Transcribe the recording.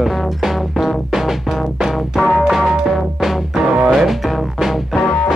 Rein.